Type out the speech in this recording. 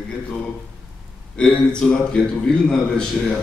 גטו, ניצולת גטו וילנה.